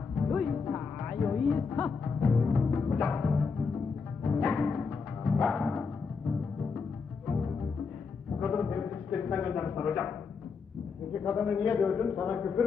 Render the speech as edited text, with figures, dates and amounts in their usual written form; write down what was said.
요이사 요이사. Bu kadını temizlik şirketinden göndermişler hocam. Peki kadını niye dövdün? Sana küfür